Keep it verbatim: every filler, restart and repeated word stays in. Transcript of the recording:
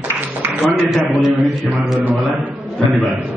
अन्यथा बोल्यो भने क्षमा गर्नुहोला। धन्यवाद।